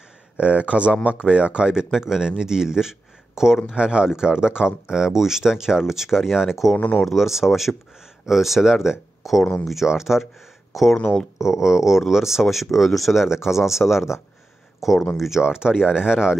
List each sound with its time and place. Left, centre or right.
0.4 s speech: right; by 3.5 s centre
3.7 s speech: right
6.8 s speech: left
7.1 s speech: centre
11.4 s speech: centre
13.2 s speech: centre
15.4 s speech: centre